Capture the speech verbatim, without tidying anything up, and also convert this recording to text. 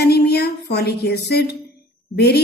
Anemia, folic acid, berry.